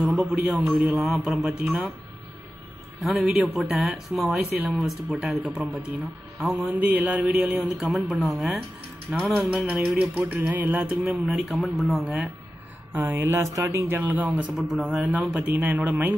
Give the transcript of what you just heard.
ரொம்ப பிடிக்கும் அவங்க வீடியோலாம். அப்புறம் பார்த்தீங்கன்னா நானும் வீடியோ போட்டேன், சும்மா வாய்ஸ் இல்லாமல் ஃபஸ்ட்டு போட்டேன். அதுக்கப்புறம் பார்த்தீங்கன்னா அவங்க வந்து எல்லார் வீடியோலையும் வந்து கமெண்ட் பண்ணுவாங்க. நானும் அது மாதிரி நிறைய வீடியோ போட்டிருக்கேன். எல்லாத்துக்குமே முன்னாடி கமெண்ட் பண்ணுவாங்க. எல்லா ஸ்டார்டிங் சேனலுக்கும் அவங்க சப்போர்ட் பண்ணுவாங்க. இருந்தாலும் பார்த்தீங்கன்னா என்னோடய மைண்ட்